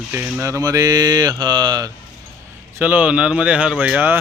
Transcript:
ते नर्मदे हर. चलो, नर्मदे हर भैया.